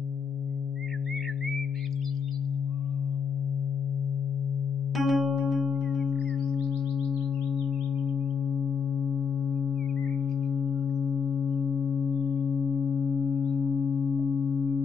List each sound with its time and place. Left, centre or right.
4.9 s music: centre
11.1 s singing bowl: centre
12.5 s music: centre